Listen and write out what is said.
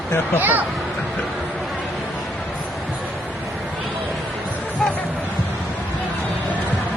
No.